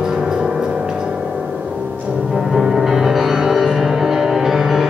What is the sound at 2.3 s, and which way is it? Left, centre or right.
Music, centre.